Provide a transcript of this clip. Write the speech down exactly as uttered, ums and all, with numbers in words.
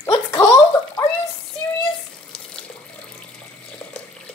What's called? Are you serious?